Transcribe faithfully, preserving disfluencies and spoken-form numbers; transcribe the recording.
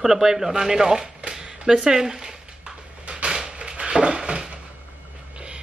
Kolla brevlådan idag. Men sen.